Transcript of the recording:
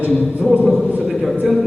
Взрослых все-таки акцент.